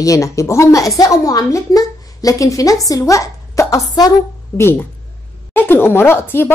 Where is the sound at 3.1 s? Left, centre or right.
Left.